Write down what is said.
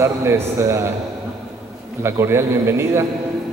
Darles la cordial bienvenida.